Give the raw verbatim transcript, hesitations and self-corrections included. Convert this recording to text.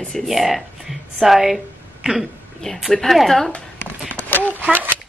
Yeah. So Yeah, we're packed Yeah. up. All packed.